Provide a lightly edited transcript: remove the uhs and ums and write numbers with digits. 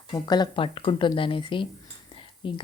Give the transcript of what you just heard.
ముక్కలకు పట్టుకుంటుంది అనేసి. ఇంకా.